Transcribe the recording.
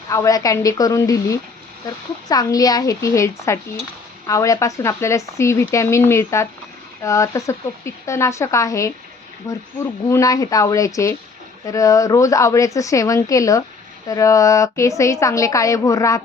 आवळा कँडी करून दिली. तर खूप चांगली आहे ती हेल्थसाठी. आवळ्यापासून आपल्याला सी व्हिटॅमिन मिळतात. तसं तो पित्तनाशक आहे. भरपूर गुण आहेत आवळ्याचे. तर रोज आवळ्याचं सेवन केलं तर केसही चांगले काळेभोर राहतात.